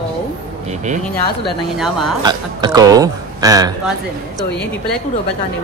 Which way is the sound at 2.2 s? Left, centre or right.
Centre.